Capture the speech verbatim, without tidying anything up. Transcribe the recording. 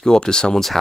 Go up to someone's house.